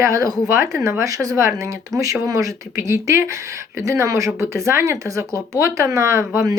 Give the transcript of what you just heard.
Реагувати на ваше звернення, тому що ви можете підійти, людина може бути зайнята, заклопотана, вам не